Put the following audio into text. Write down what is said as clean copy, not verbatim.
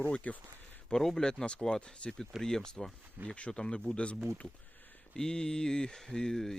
Років пороблять на склад ці підприємства, якщо там не буде збуту. І